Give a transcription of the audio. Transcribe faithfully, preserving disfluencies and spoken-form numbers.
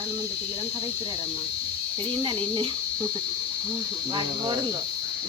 பாராளுமன்றத்தில் தான் கதைக்கிறார் அம்மா. தெரியும் தானே என்ன? வாக்கு போடுங்க.